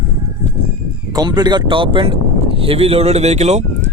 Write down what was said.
కంప్లీట్గా top end heavy loaded vehicle.